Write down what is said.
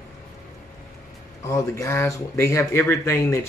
All the guys, they have everything that